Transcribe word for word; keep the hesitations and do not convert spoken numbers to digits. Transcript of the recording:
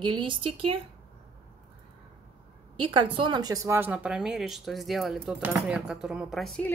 Листики. И кольцо нам сейчас важно промерить, что сделали тот размер, который мы просили.